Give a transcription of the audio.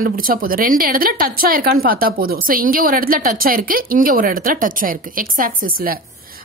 கண்டுபிடிச்சா போதும். ரெண்டு இடத்துல டச் ஆயிருக்கான்னு பார்த்தா போதும். ஸோ இங்க ஒரு இடத்துல டச் ஆயிருக்கு, இங்க ஒரு இடத்துல டச் ஆயிருக்கு எக்ஸ் ஆக்சிஸ்ல.